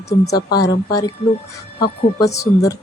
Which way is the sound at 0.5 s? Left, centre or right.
Centre.